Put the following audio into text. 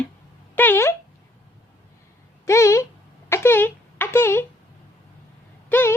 เจ๊ เจ๊อะเจ๊อะเจ๊ เจ๊